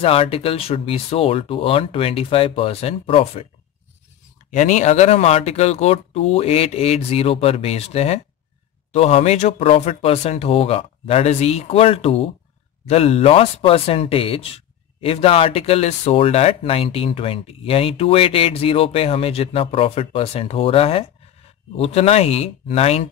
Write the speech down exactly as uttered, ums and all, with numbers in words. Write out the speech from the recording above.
Article should be sold to earn twenty-five percent profit. यानी अगर हम आर्टिकल को to eight eight zero पर बेचते हैं तो हमें जो प्रॉफिट परसेंट होगा that is equal to the loss percentage if the article is sold at nineteen twenty. यानी to eight eight zero पे हमें जितना प्रॉफिट परसेंट हो रहा है उतना ही।